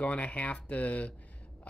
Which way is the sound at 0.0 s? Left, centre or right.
Left.